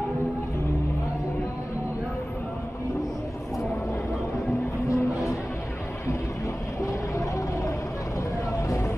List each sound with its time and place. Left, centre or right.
4.8 s music: left
6.9 s vehicle: left